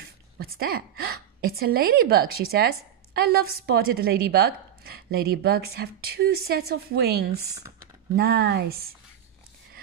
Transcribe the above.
What's that? It's a ladybug, she says. I love spotted ladybug. Ladybugs have two sets of wings. Nice.